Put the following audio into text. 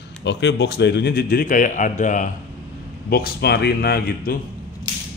Oke, box Daidonya jadi kayak ada box Marina gitu.